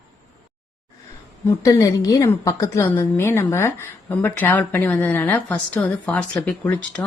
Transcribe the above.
முட்டல் நெருங்கி நம்ம பக்கத்தில் வந்ததுமே நம்ம ரொம்ப ட்ராவல் பண்ணி வந்ததுனால ஃபஸ்ட்டு வந்து ஃபால்ஸில் போய் குளிச்சிட்டோம்.